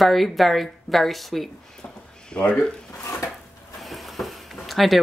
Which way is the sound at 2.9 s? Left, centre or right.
Left.